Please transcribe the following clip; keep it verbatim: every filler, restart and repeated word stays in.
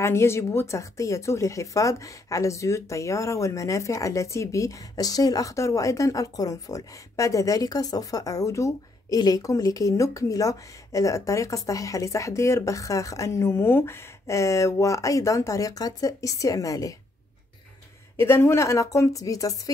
يجب تغطيته للحفاظ على الزيوت الطيارة والمنافع التي بالشاي الأخضر وأيضا القرنفل. بعد ذلك سوف أعود إليكم لكي نكمل الطريقة الصحيحة لتحضير بخاخ النمو وأيضا طريقة استعماله. إذا هنا أنا قمت بتصفية.